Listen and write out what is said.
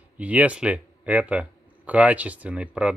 Если это качественный продукт.